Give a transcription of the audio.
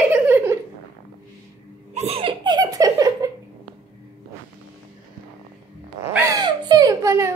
Eipä.